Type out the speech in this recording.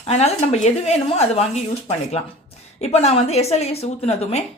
அதனால் நம்ம எது வேணுமோ அதை வாங்கி யூஸ் பண்ணிக்கலாம். இப்போ நான் வந்து SLES ஊற்றுனதுமே.